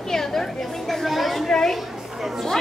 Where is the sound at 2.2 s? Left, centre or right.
Centre.